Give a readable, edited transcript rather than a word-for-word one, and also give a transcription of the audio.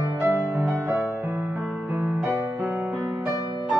(no speech)